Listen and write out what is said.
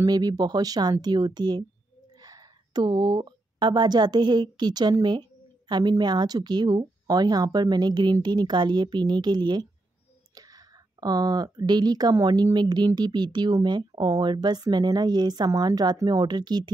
में भी बहुत शांति होती है। तो अब आ जाते हैं किचन में। I mean मैं आ चुकी हूँ और यहाँ पर मैंने ग्रीन टी निकाली है पीने के लिए। डेली का मॉर्निंग में ग्रीन टी पीती हूँ मैं। और बस मैंने ना ये सामान रात में ऑर्डर की थी।